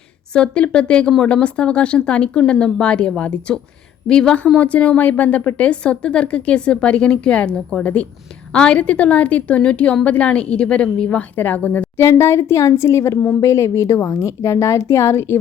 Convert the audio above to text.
സ്വത്തിൽ പ്രത്യേകം ഉടമസ്ഥാവകാശം തനിക്കുണ്ടെന്നും ഭാര്യ വാദിച്ചു. വിവാഹമോചനവുമായി ബന്ധപ്പെട്ട് സ്വത്ത് തർക്ക കേസ് പരിഗണിക്കുകയായിരുന്നു കോടതി. 1999-ലാണ് ഇരുവരും വിവാഹിതരാകുന്നത്. 2005-ൽ ഇവർ മുംബൈയിലെ വീട് വാങ്ങി. 2006-ൽ.